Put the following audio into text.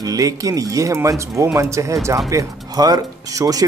लेकिन यह मंच वो मंच है जहाँ पे हर शोषित।